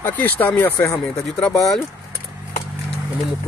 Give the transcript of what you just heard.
Aqui está a minha ferramenta de trabalho. Vamos